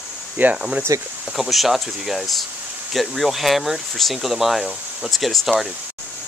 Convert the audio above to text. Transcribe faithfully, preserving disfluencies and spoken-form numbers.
Yeah, I'm gonna take a couple shots with you guys. Get real hammered for Cinco de Mayo. Let's get it started.